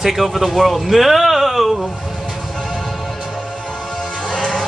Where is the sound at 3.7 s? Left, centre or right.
Left.